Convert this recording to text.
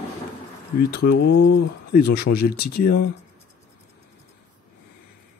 8 euros. Ils ont changé le ticket, hein.